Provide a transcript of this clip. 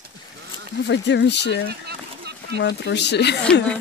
Пӗтӗмҫе, матруҫи.